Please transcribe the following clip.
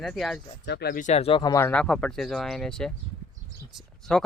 નથી. આજ ચકલા બિચારા ચોખા મારે નાખવા પડશે. જો એને છે ચોખા.